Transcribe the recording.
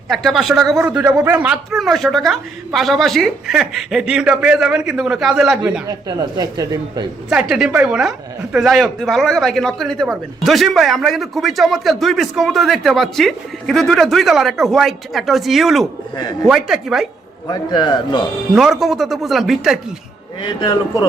একটা 500 টাকা পড়বে, দুইটা পড়বে মাত্র 900 টাকা। পাশাপাশি এই ডিমটা পেয়ে যাবেন, কিন্তু কোনো কাজে লাগবে না। একটা না, চারটা ডিম পাইবো। চারটে ডিম পাইবো না। তো যাই হোক, যদি ভালো লাগে ভাইকে নক করে নিতে পারবেন। জসিম ভাই, আমরা কিন্তু খুবই চমৎকার দুই পিস কবুতর দেখতে পাচ্ছি, কিন্তু দুটো দুই কালার, একটা হোয়াইট, একটা হচ্ছে ইউলো। হ্যাঁ। হোয়াইটটা কি ভাই? হোয়াইটটা নর। নর কবুতর তো বুঝলাম, বিটটা কি? এটা হলো।